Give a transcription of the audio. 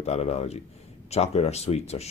That analogy. Chocolate or sweets or